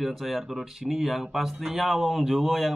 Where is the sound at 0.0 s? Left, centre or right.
Centre.